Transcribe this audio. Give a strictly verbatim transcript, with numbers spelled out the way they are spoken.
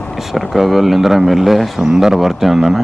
Circle ನಿಂದ್ರ ಮೇಲೆ ಸುಂದರ ಬರ್ತೇವೆ ಅಂದಾನ.